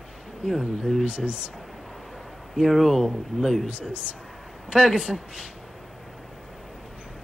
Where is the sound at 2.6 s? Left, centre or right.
Centre.